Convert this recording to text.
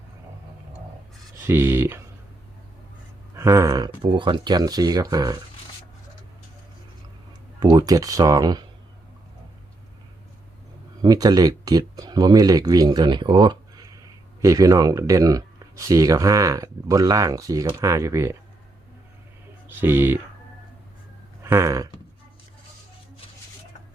4 5 ปูขอนแก่น4กับ5ปู72มีแต่เลขติดบ่มีเลขวิ่งตัวนี้โอ้พี่น้องเด่น4กับ5บนล่าง4กับ5อยู่พี่4 5